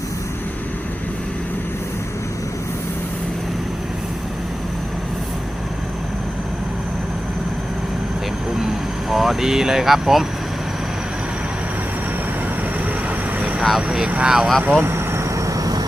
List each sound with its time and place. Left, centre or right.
8.5 s vehicle: centre
13.7 s speech: centre
14.6 s speech: right
14.8 s vehicle: right